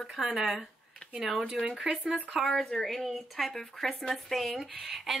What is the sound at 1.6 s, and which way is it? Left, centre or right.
Speech, centre.